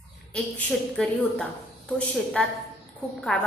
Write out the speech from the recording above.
एक शेतकरी होता. तो शेतात खूप काबाड.